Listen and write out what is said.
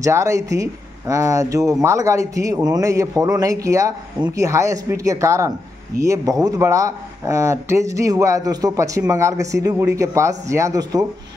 जा रही थी, जो मालगाड़ी थी, उन्होंने ये फॉलो नहीं किया। उनकी हाई स्पीड के कारण ये बहुत बड़ा ट्रेजेडी हुआ है दोस्तों पश्चिम बंगाल के सिलीगुड़ी के पास। जी हाँ दोस्तों।